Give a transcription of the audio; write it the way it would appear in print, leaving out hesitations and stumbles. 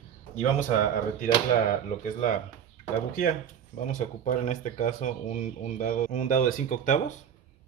Y vamos a retirar lo que es la bujía. Vamos a ocupar en este caso un dado de 5 octavos.